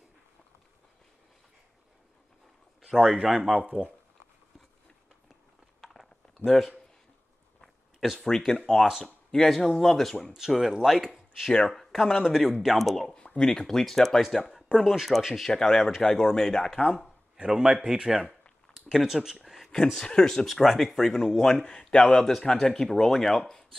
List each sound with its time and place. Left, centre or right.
3.0 s speech: centre
3.6 s speech: right
7.6 s a sound: centre
8.5 s a man's voice: centre
10.3 s speech: centre
12.3 s speech: centre
13.1 s a man's voice: centre
15.5 s a man's voice: centre
17.4 s speech: centre
19.7 s a man's voice: centre